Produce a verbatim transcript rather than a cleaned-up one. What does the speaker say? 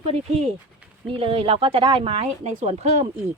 เพื่อนพี่ๆนี่เลยเราก็จะได้ไม้ในสวนเพิ่มอีก